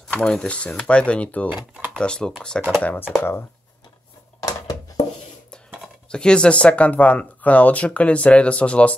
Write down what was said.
More interesting. Why do I need to just look second time at the cover? So here's the second one chronologically, The Raiders of the Lost.